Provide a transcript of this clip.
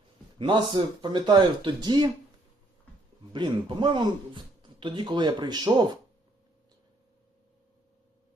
Нас, пам'ятаю, тоді, блін, по-моєму, тоді, коли я прийшов,